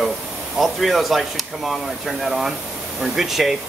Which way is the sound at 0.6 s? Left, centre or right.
Centre.